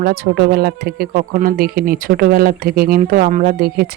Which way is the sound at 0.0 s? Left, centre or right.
Right.